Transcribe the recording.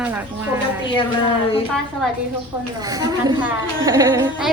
น่ารักมาก คนละเตียงเลย คุณป้าสวัสดีทุกคนหน่อยทักทาย